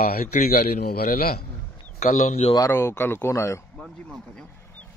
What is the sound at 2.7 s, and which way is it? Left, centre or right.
Speech, left.